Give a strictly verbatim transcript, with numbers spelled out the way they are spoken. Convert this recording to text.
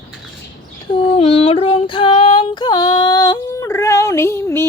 ทุ่งรวงทองของเรานี้มี